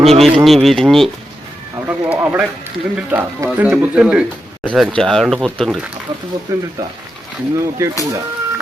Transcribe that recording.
വിരിഞ്ഞി വിരിഞ്ഞി. അവിടെ ഇതുണ്ടിട്ടാ, പൊത്തുണ്ട് പൊത്തുണ്ട്. അതുകൊണ്ട് പൊത്തുണ്ട്. അപ്പുറത്ത് പൊത്തുണ്ടിട്ടാ, ഇന്ന് നോക്കി കിട്ടില്ല.